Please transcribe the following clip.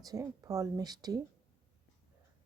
আছে ফল, মিষ্টি।